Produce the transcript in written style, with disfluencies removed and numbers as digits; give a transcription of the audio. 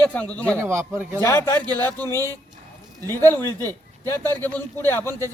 एक सांगतो तुम्हाला, ज्याने वापर केला. ज्या तारखेला तुम्ही लिगल होईल ते त्या तारखेपासून पुढे आपण त्याचे.